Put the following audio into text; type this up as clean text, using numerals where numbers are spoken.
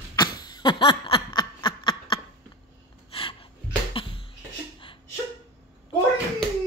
꼬리.